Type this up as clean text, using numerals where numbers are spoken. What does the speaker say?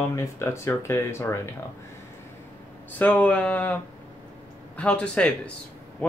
if that's your case, or anyhow. So, how to save this?